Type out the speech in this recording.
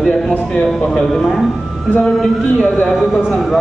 Atmosphere for healthy mind. It is our duty as every person.